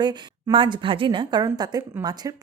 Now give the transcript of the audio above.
মাছ ভাজি না, কারণ তাতে মাছের।